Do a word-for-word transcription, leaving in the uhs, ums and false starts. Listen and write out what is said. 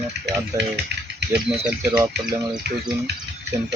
नसते. आता हे यज्ञ कल्चर वापरल्यामुळे कुजून शेणखत.